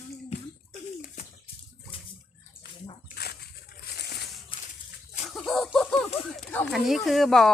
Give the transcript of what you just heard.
อันนี้คือบ่อ